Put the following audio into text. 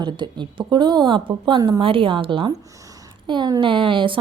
வருது. இப்போ கூட அப்பப்போ அந்த மாதிரி ஆகலாம்.